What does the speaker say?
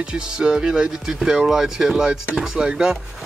Which is related to tail lights, headlights, things like that.